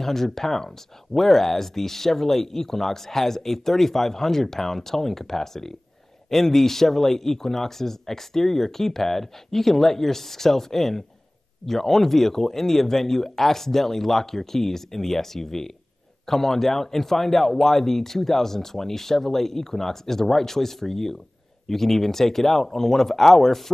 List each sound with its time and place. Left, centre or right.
0.0 s speech: centre